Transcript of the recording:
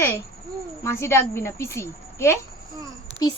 মাসি ডাকবি না, পিসি। কে? পিসি।